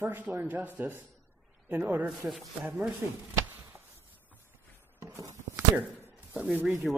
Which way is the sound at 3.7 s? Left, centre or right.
Right.